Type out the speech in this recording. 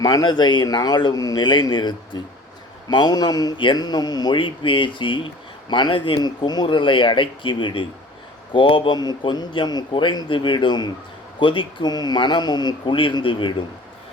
மனதை நாளும் நிலைநிறுத்து. மௌனம் என்னும் மொழி பேசி மனதின் குமுறலை அடக்கிவிடு. கோபம் கொஞ்சம் குறைந்துவிடும், கொதிக்கும் மனமும் குளிர்ந்துவிடும்.